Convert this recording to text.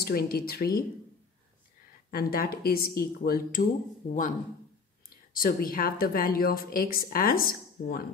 23, and that is equal to 1. So we have the value of x as 1.